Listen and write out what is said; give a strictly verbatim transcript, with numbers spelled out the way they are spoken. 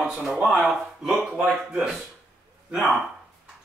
Once in a while look like this. Now,